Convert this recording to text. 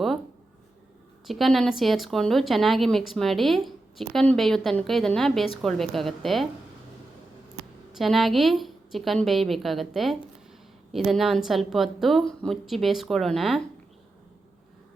ಚಿಕನನ್ನು ಸೇರಿಸ್ಕೊಂಡು ಚೆನ್ನಾಗಿ ಮಿಕ್ಸ್ ಮಾಡಿ ಚಿಕನ್ ಬೇಯೋ ತನಕ ಇದನ್ನು ಬೇಯಿಸ್ಕೊಳ್ಬೇಕಾಗತ್ತೆ. ಚೆನ್ನಾಗಿ ಚಿಕನ್ ಬೇಯಬೇಕಾಗತ್ತೆ. ಇದನ್ನು ಒಂದು ಸ್ವಲ್ಪ ಹೊತ್ತು ಮುಚ್ಚಿ ಬೇಯಿಸ್ಕೊಳ್ಳೋಣ.